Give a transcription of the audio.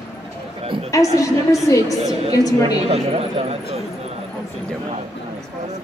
Associate number 6, get ready.